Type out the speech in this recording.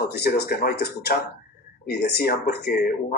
Noticieros que no hay que escuchar, y decían pues que un